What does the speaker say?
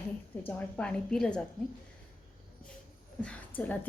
त्याच्यामुळे पाणी पिलं जात नाही. चला.